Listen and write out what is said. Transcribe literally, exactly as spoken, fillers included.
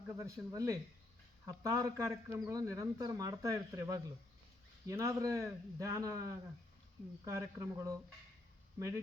ಮಾರ್ಗದರ್ಶನದಲ್ಲಿ ಹತ್ತಾರು ಕಾರ್ಯಕ್ರಮಗಳನ್ನು ನಿರಂತರ ಮಾಡ್ತಾ ಇರ್ತಾರೆ. ಯಾವಾಗಲೂ ಏನಾದರೆ ಧ್ಯಾನ ಕಾರ್ಯಕ್ರಮಗಳು, ಮೆಡಿ.